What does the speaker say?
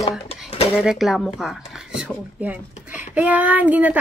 Irereklamo ka. So, yan. Ayan, ginata.